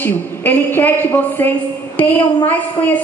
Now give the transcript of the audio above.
Ele quer que vocês tenham mais conhecimento.